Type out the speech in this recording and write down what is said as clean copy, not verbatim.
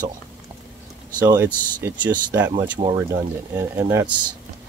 So it's just that much more redundant, and that's